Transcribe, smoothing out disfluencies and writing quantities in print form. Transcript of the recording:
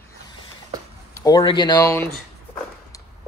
Oregon owned.